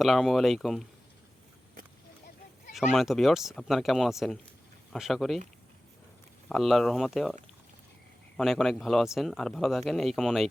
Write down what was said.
আসসালামু আলাইকুম সম্মানিত ভিউয়ার্স, আপনারা কেমন আছেন? আশা করি আল্লাহর রহমতে অনেক অনেক ভালো আছেন আর ভালো থাকেন এই কামনাই।